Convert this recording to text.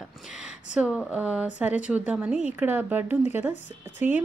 So సరే చూద్దామని ఇక్కడ బడ్ ఉంది కదా, సేమ్.